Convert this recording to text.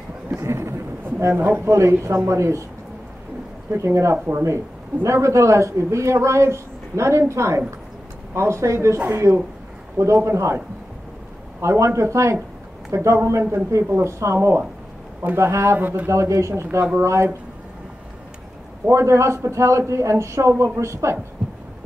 And hopefully somebody's picking it up for me. Nevertheless, if he arrives not in time, I'll say this to you with open heart. I want to thank the government and people of Samoa on behalf of the delegations that have arrived for their hospitality and show of respect.